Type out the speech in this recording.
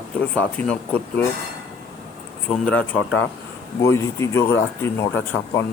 সাথী নক্ষত্র সন্ধ্যা 6টা, বৈধৃতি যোগ রাত্রি 9টা 56।